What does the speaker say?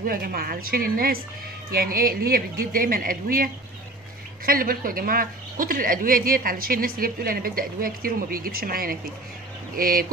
يا جماعة، علشان الناس يعني إيه اللي هي بتجيب دايما أدوية. خلي بالكم يا جماعة كتر الأدوية ديت، علشان الناس اللي بتقول أنا بدي أدوية كتير وما بيجيبش معايا نتيجة.